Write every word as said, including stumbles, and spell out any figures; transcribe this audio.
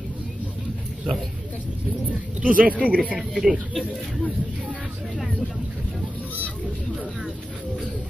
Так. Кто за автографом вперед?